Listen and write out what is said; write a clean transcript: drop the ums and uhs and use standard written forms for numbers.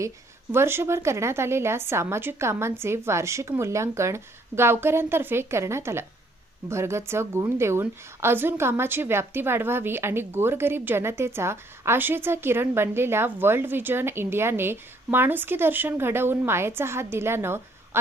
वर्षभर करण्यात आलेल्या सामाजिक कामांचे वार्षिक मूल्यांकन गावकऱ्यांतर्फे करण्यात आलं. भरगच्च गुण देऊन अजून कामाची व्याप्ती वाढवावी आणि गोरगरीब जनतेचा आशेचा किरण बनलेल्या वर्ल्ड व्हिजन इंडियाने माणुसकी दर्शन घडवून मायेचा हात दिल्यानं.